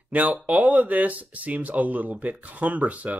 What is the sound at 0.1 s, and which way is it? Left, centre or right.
Speech, right.